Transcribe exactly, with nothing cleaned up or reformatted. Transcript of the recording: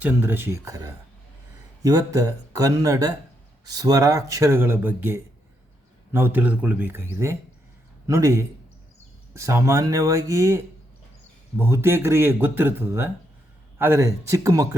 ಚಂದ್ರಶೇಖರ. ಇವತ್ತು ಕನ್ನಡ ಸ್ವರಾಕ್ಷರಗಳ ಬಗ್ಗೆ ನಾವು ತಿಳಿದುಕೊಳ್ಳಬೇಕಾಗಿದೆ. ನೋಡಿ, ಸಾಮಾನ್ಯವಾಗಿ ಬಹುತೇಕರಿಗೆ ಗೊತ್ತಿರ್ತದೆ, ಆದರೆ ಚಿಕ್ಕ ಮಕ್ಕಳಿಗೆ.